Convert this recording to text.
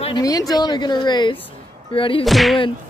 Me and Dylan are going to race. You ready? Who's going to win?